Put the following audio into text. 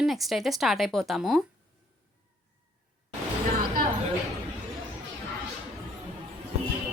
Next అయితే start అయిపోతాము.